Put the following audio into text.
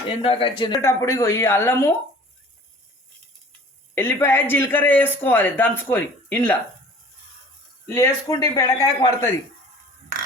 ఎందాక వచ్చినప్పుడు ఇగో ఈ అల్లము, ఎల్లిపాయ, జీలకర్ర వేసుకోవాలి దంచుకొని. ఇంట్లో వేసుకుంటే బెండకాయకు పడుతుంది.